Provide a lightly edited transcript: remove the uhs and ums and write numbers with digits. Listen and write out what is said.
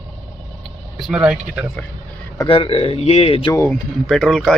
इसमें राइट की तरफ है। अगर ये जो पेट्रोल का।